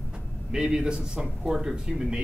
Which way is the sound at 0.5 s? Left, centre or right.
Centre.